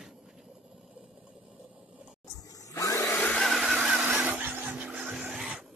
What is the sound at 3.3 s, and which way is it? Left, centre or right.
Vehicle, centre.